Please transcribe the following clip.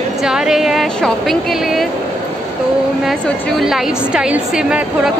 जा रहे हैं शॉपिंग के लिए, तो मैं सोच रही हूँ लाइफस्टाइल से मैं थोड़ा।